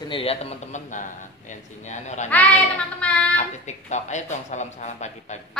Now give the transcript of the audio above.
Ini ya teman-teman. Nah, NC-nya ini orangnya. Hai teman-teman. Artis TikTok. Ayo dong salam-salam pagi-pagi.